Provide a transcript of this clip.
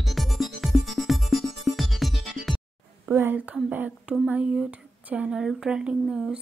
Welcome back to my YouTube channel Trending News.